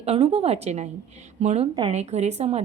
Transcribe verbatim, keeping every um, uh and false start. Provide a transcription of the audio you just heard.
अनुभवाचे नाही. म्हणून त्याने खरे समाधान.